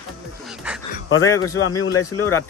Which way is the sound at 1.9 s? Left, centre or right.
Left.